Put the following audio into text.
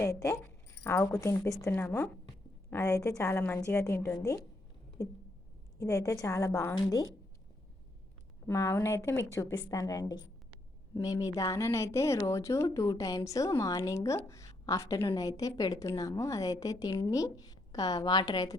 అయితే ఆవుకు తినిపిస్తున్నాము. అదైతే చాలా మంచిగా తింటుంది. ఇదైతే చాలా బాగుంది. మా ఆవునైతే మీకు చూపిస్తాను రండి. మేము ఈ దానానైతే రోజు 2 times morning afternoon అయితే పెడుతున్నాము. అదైతే తిని వాటర్ అయితే.